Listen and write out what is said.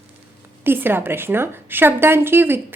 तिसरा प्रश्न, शब्दांची.